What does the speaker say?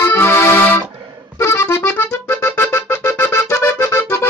(no speech)